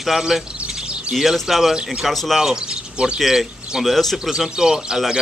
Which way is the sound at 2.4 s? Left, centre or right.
Centre.